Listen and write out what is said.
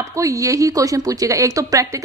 आपको यही क्वेश्चन पूछेगा। एक तो प्रैक्टिकल।